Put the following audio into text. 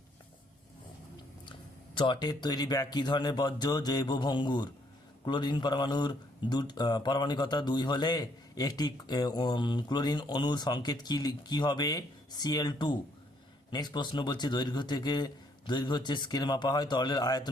চটের তৈরি ব্যাগ কী ধরনের বর্জ্য? জৈব ভঙ্গুর। ক্লোরিন পরমাণুর পারমাণবিকতা 2 হলে একটি ক্লোরিন অণুর সংকেত কি হবে? Cl2। Next প্রশ্ন বলছে দৈর্ঘ্য হচ্ছে স্কেল মাপা হয় তরলের আয়তন।